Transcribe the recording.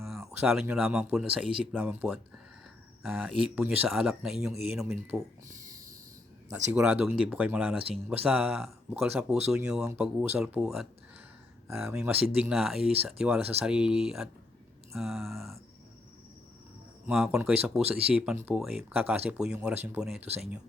Usalin nyo lamang po sa isip lamang po at ipon nyo sa alak na inyong iinumin po. At sigurado hindi po kayo malalasing. Basta bukal sa puso nyo ang pag-uusal po at may masiding nais at tiwala sa sarili at mga kon kayo sa puso at isipan po ay kakasi po yung orasyon po na ito sa inyo.